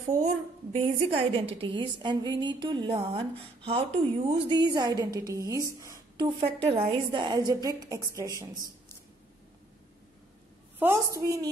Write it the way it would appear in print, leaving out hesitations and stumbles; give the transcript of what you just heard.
Four basic identities, and we need to learn how to use these identities to factorize the algebraic expressions. First, we